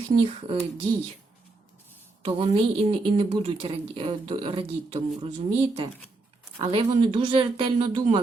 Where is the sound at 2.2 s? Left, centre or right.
Right.